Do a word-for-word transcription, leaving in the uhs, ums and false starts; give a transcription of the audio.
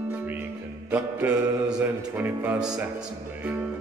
Three conductors and twenty-five sacks of mail.